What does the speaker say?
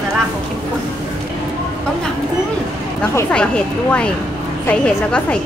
นาร่าเขาเข้มข้น ต้มยำกุ้ง แล้วเขาใส่เห็ดด้วย ใส่เห็ดแล้วก็ใส่